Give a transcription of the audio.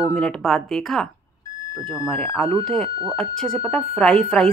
2 minute बाद देखा तो जो हमारे आलू थे वो अच्छे से पता फ्राई